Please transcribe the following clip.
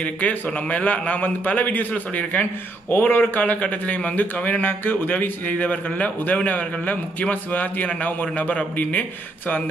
இருக்குது. ஸோ நம்ம எல்லாம் நான் வந்து பல வீடியோஸில் சொல்லியிருக்கேன், ஒவ்வொரு காலகட்டத்திலையும் வந்து கவிஞனாக்கு உதவி செய்தவர்களில் உதவினவர்களில் முக்கியமாக சிவகார்த்திகேயன் அண்ணாவும் ஒரு நபர் அப்படின்னு. ஸோ அந்த